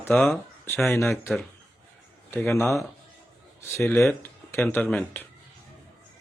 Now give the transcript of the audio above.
মাতা শাহিনা আক্তার। ঠিকানা সিলেট ক্যান্টনমেন্ট।